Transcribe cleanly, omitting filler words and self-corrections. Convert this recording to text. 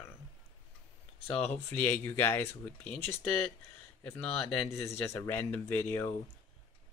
So hopefully you guys would be interested. If not, then this is just a random video.